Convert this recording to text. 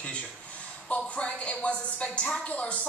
Keisha. Well, Craig, it was a spectacular